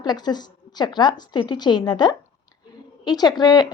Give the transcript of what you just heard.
Plexus ചക്ര സ്ഥിതി ചെയ്യുന്നത്. ഈ ചക്ര.